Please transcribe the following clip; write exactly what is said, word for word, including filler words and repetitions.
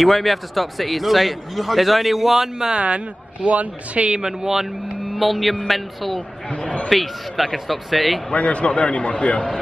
You won't be able to stop City. No, say, you, you there's only one man, one team, and one monumental beast that can stop City. Wenger's not there anymore, yeah.